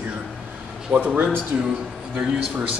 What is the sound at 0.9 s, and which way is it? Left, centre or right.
Speech, right.